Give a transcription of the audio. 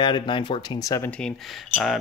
Added 9/14/17.